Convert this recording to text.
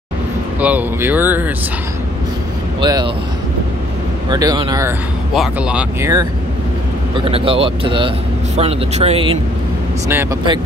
Hello, viewers. Well, we're doing our walk along here. We're gonna go up to the front of the train, snap a picture.